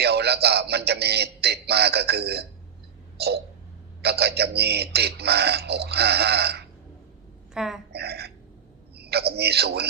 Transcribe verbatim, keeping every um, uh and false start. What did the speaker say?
ดียวแล้วก็มันจะมีติดมาก็คือหกแล้วก็จะมีติดมาหกห้าห้า ค่ะ แล้วก็มีศูนย์